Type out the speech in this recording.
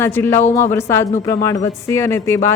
જિલ્લાઓમાં વરસાદનું પ્રમાણ વધશે અને તે બાદ.